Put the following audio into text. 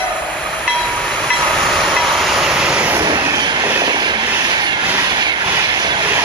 (no speech)